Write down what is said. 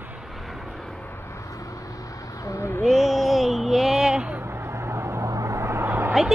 Oh, yeah. I